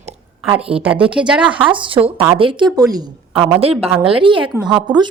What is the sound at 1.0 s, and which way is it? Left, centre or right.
Speech, centre.